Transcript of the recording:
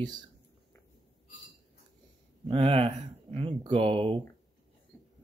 Ah, go.